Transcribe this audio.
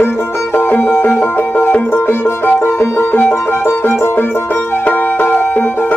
(no speech)